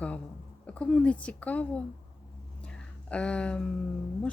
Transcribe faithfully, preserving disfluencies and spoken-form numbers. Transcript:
Кому не цікаво, ем,